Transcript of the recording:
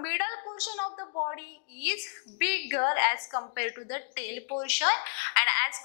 Middle portion of the body is bigger as compared to the tail portion and as.